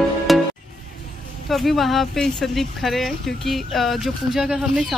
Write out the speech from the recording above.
तो अभी वहाँ पे संदीप खड़े हैं क्योंकि जो पूजा का हमने।